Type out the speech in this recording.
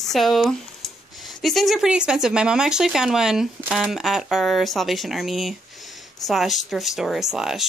So these things are pretty expensive. My mom actually found one at our Salvation Army slash thrift store slash.